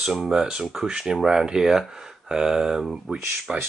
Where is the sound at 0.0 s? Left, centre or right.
Centre.